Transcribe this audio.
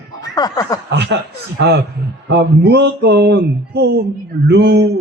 Mua conผมรู้.